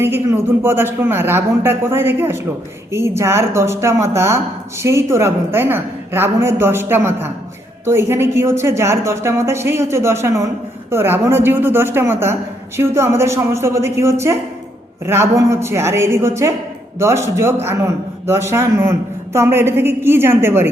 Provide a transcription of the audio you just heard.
কি একটা নতুন পদ আসলো না? রাবণটা কোথায় থেকে আসলো? এই যার 10টা মাথা সেই তো রাবণ, তাই না? রাবণের 10টা মাথা। তো এখানে কি হচ্ছে, যার 10টা মাথা সেই হচ্ছে দশানন। তো রাবণের যেহেতু 10টা মাথা, সেহেতু আমাদের সমস্ত পদে কি হচ্ছে? রাবণ হচ্ছে। আর এদিক হচ্ছে 10 যোগ আনন, দশানন। তো আমরা এটা থেকে কি জানতে পারি?